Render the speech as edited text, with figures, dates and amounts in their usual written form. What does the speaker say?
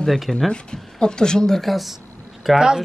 দেখেন, হ্যাঁ কত সুন্দর কাজ। কাজ।